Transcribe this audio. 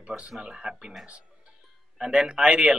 Personal happiness. And then I realized.